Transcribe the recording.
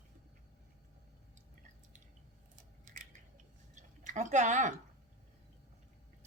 아까.